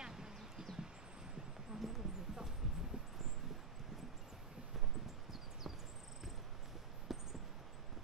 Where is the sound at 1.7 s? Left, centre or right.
Centre.